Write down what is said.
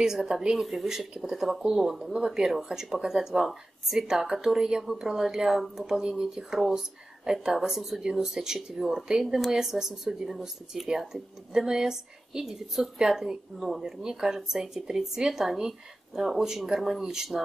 Изготовлении, при вышивке вот этого кулона. Ну, во-первых, хочу показать вам цвета, которые я выбрала для выполнения этих роз. Это 894 ДМС, 899 ДМС и 905 номер. Мне кажется, эти три цвета, они очень гармонично.